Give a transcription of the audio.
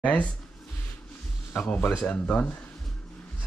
Guys, ako pala si Anton.